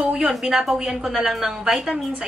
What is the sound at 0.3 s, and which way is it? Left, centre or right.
A woman's voice, centre.